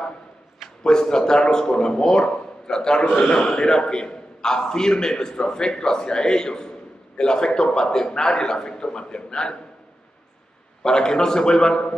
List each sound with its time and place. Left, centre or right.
0.8 s a man's voice: centre
10.8 s a man's voice: centre